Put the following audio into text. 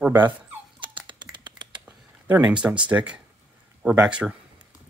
Or Beth. Their names don't stick. Or Baxter.